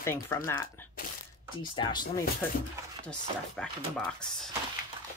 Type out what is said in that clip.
Thing from that destash. Let me put this stuff back in the box.